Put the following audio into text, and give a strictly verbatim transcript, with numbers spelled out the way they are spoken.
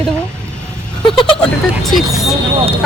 দেবো। Potato chips.